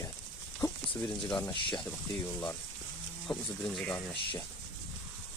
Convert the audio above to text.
Hamısı birinci qarın eşşəkdir, bax deyir yollar. Hamısı birinci qarın eşşəkdir.